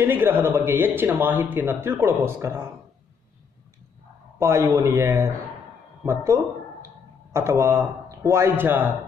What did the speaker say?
ಶನಿಗ್ರಹದ ಬಗ್ಗೆ ಹೆಚ್ಚಿನ ಮಾಹಿತಿಯನ್ನು ತಿಳ್ಕೊಳ್ಳೋಕ್ಕೋಸ್ಕರ ಪಾಯೋನಿಯರ್ ಮತ್ತು ಅಥವಾ ವಾಯ್ಜರ್.